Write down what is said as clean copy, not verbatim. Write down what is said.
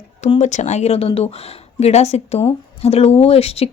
ತುಂಬ ಚೆನ್ನಾಗಿರೋದೊಂದು ಗಿಡ ಸಿಕ್ತು. ಅದರಲ್ಲಿ ಹೂವು ಎಷ್ಟು ಚಿಕ್ಕ.